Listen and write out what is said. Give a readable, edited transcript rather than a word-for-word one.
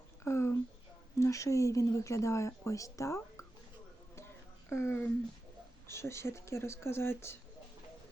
На шиї він виглядає ось так. Що ще таке розказати?